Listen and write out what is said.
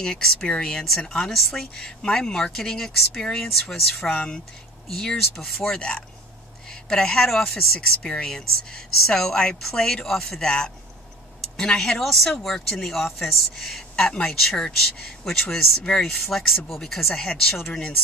Experience, and honestly, my marketing experience was from years before that. But I had office experience, so I played off of that. And I had also worked in the office at my church, which was very flexible because I had children in